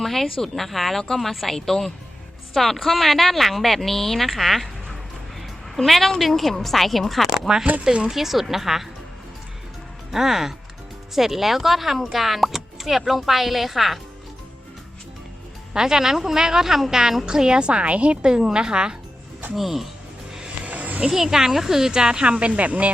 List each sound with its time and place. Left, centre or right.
0.0 s a woman's voice: centre
7.4 s speech: centre
8.1 s speech: centre
10.1 s a woman's voice: centre
15.7 s a woman's voice: centre
19.5 s a woman's voice: centre
20.7 s a sound: right
21.1 s speech: centre; by 22.9 s right